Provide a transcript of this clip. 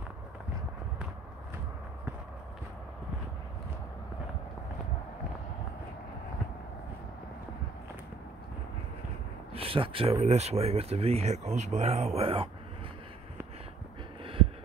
Sucks over this way with the vehicles, but oh well.